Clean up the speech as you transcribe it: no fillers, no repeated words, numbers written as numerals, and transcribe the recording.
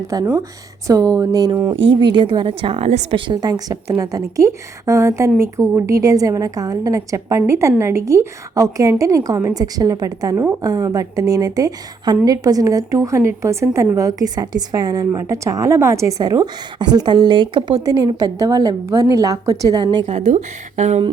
తను. సో నేను ఈ వీడియో ద్వారా చాలా స్పెషల్ thanks చెప్తున్నా తనకి. తను మీకు డీటెయిల్స్ ఏమైనా కావాలంటే నాకు చెప్పండి, తను అడిగి ఓకే అంటే నేను కామెంట్ సెక్షన్లో పెడతాను. బట్ నేనైతే 100% కాదు 200% తన వర్క్కి సాటిస్ఫై అయ్యాను అనమాట. చాలా బాగా చేశారు. అసలు తను లేకపోతే నేను పెద్దవాళ్ళు ఎవరిని లాక్కొచ్చేదాన్నే కాదు.